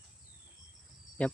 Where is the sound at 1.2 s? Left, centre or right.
Centre.